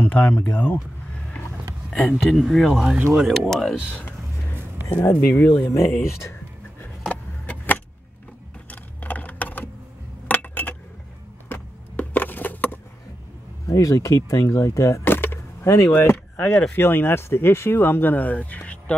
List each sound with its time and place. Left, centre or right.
0.0 s speech: left
1.9 s speech: centre
5.1 s speech: left
7.1 s vehicle: left
8.6 s keys jangling: left
10.2 s a sound: left
13.7 s speech: left
15.0 s a sound: left
15.6 s speech: left
16.0 s speech: left